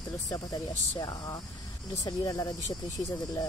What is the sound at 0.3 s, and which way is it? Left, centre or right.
Speech, left.